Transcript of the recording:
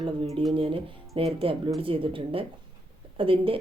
Video ഞാൻ നേരത്തെ upload ചെയ്തിട്ടുണ്ട്. അതിന്റെ